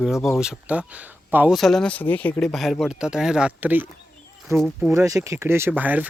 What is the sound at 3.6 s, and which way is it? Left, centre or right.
Speech, right.